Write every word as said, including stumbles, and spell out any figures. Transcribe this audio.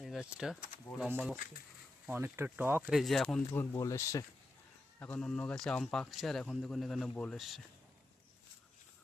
এই গাছটা লম্বা, অনেকটা টক। এই যে এখন দেখুন বোল এসছে, এখন অন্য গাছে আম পাকছে, আর এখন দেখুন এখানে বোল এসছে।